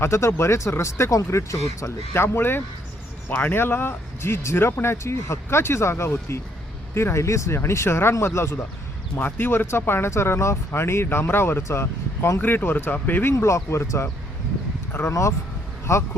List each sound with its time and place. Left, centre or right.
0.0 s speech: left
12.4 s speech: left
13.3 s speech: left